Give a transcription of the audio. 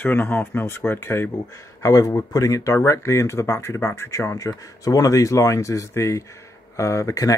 2.5 mil squared cable. However, we're putting it directly into the battery-to-battery charger. So one of these lines is the connector.